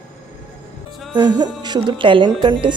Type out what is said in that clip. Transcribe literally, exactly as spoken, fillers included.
শুধু talent contest.